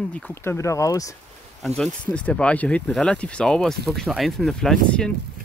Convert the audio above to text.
Die guckt dann wieder raus. Ansonsten ist der Bereich hier hinten relativ sauber. Es sind wirklich nur einzelne Pflänzchen.